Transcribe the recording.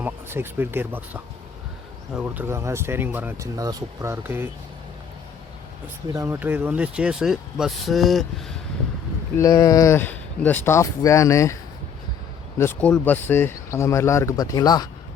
ஆமாம், 6 speed gear box தான் அது கொடுத்துருக்காங்க. ஸ்டேரிங் பாருங்கள், சின்னதாக சூப்பராக இருக்குது. ஸ்பீடாமீட்ரு. இது வந்து சேஸு பஸ்ஸு இல்லை இந்த ஸ்டாஃப் வேனு, இந்த ஸ்கூல் பஸ்ஸு அந்த மாதிரிலாம் இருக்குது பார்த்தீங்களா.